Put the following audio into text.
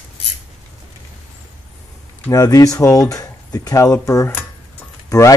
Now these hold the caliper bracket.